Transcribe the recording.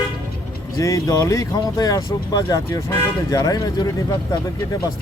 যেই দলই ক্ষমতায় আসুক বা জাতীয় সংসদে যারাই মেজরিটি পাক, তাদেরকে এটা বাস্তব।